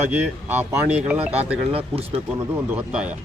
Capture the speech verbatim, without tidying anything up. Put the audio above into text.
ಆ ಪಾಣಿಗಳನ್ನ, ಖಾತೆಗಳನ್ನ ಕೂರಿಸ್ಬೇಕು ಅನ್ನೋದು ಒಂದು ಒತ್ತಾಯ.